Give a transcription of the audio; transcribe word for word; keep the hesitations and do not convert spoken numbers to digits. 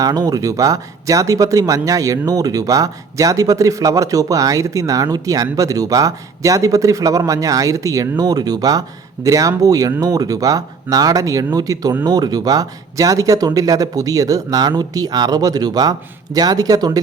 നാനൂറ് രൂപ. ജാതിപത്രി മഞ്ഞ എണ്ണൂറ് രൂപ. ജാതിപത്രി ഫ്ലവർ ചുവപ്പ് ആയിരത്തി നാനൂറ്റി അൻപത് രൂപ. ജാതിപത്രി ഫ്ലവർ മഞ്ഞ ആയിരത്തി എണ്ണൂറ് രൂപ. ഗ്രാമ്പു എണ്ണൂറ് രൂപ. നാടൻ എണ്ണൂറ്റി തൊണ്ണൂറ് രൂപ. ജാതിക്ക തൊണ്ടില്ലാതെ പുതിയത് നാനൂറ്റി അറുപത് രൂപ. ജാതിക്ക തൊണ്ടി.